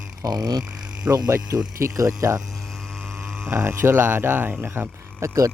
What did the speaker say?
ของโรคใบจุดที่เกิดจาก เชื้อราได้นะครับ ถ้าเกิด